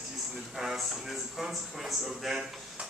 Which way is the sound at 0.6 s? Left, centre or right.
Centre.